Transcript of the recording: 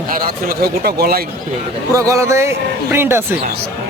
আর রাতের মধ্যে গোটা গলায়। পুরো গলাতে প্রিন্ট আছে।